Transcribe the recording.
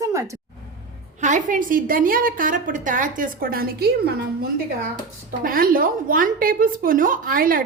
Hi friends, ఈ ధనియాల కారపొడి తయారు చేసుకోవడానికి మనం ముందుగా ప్యాన్లో 1 table spoon oil add.